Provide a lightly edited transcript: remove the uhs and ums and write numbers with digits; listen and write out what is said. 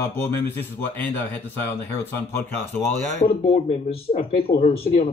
Board members, this is what Ando had to say on the Herald Sun podcast a while ago. A lot of board members are people who are sitting on a